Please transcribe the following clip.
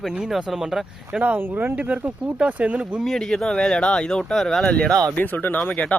இப்போ நீ வசனம் பண்ணுற, ஏன்னா அவங்க ரெண்டு பேருக்கும் கூட்டாக சேர்ந்துன்னு கும்மி அடிக்கிறது தான் வேலையடா, இதை விட்டா வேறு வேலை இல்லையடா அப்படின்னு சொல்லிட்டு நாம கேட்டால்.